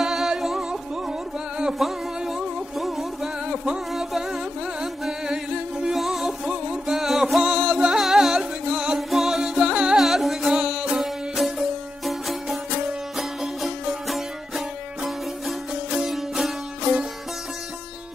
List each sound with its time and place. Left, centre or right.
0.0 s music: centre
6.4 s music: centre
9.1 s music: centre
9.9 s music: centre
10.5 s music: centre
16.1 s music: centre